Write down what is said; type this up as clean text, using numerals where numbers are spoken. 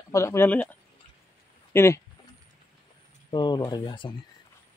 Pada punya lu ya. Ini. Oh, luar biasa nih.